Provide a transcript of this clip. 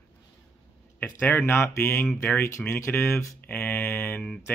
If they're not being very communicative and